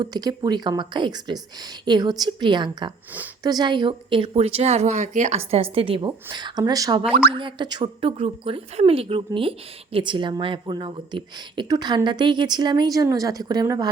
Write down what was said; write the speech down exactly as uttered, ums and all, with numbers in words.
থেকে পুরী কামাখ্যা এক্সপ্রেস। এ হচ্ছে প্রিয়াঙ্কা। তো যাই হোক, এর পরিচয় আরও আগে আস্তে আস্তে দেব। আমরা সবাই মিলে একটা ছোট্ট গ্রুপ করে, ফ্যামিলি গ্রুপ নিয়ে গেছিলাম মায়াপুর নবদ্বীপ। একটু ঠান্ডাতেই গেছিলাম এই জন্য, যাতে করে আমরা।